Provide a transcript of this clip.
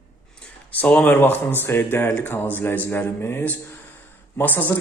Salam, hər vaxtınız xeyir, dəyərli kanal izləyicilərimiz. Masazır.